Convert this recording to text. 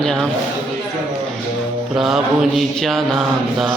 Прабху Нитянанда.